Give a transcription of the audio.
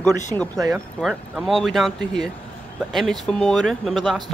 Go to single player, right? I'm all the way down to here. But M is for murder. Remember last